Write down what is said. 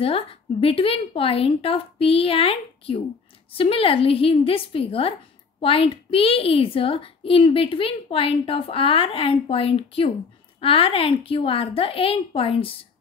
Between point of P and Q. Similarly, in this figure, point P is in between point of R and point Q. R and Q are the end points.